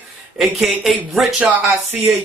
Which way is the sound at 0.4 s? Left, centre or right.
Centre.